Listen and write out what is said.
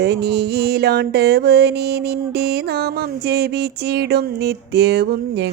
ാണ്ടവനെ നിന്റെ നാമം ജപിച്ചിടും നിത്യവും.